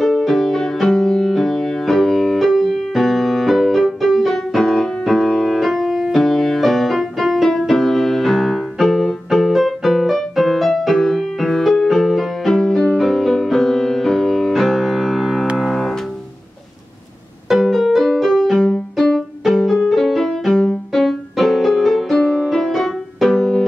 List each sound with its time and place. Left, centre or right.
0.2 s music: centre
9.5 s music: centre
17.6 s music: centre
22.2 s music: left
22.5 s music: centre